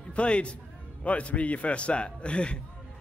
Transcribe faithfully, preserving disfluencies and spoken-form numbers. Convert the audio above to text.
You played what to be your first set.